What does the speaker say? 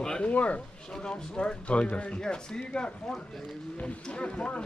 Four. So don't start. Oh, you got Yeah, see, you got a corner. You got a corner.